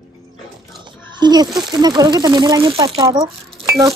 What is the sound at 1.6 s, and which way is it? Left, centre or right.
Speech, centre.